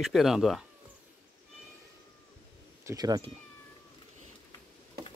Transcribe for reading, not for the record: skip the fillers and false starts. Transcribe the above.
Esperando, ó. Deixa eu tirar aqui.